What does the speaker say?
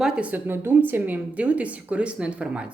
З однодумцями, ділитись корисною інформацією.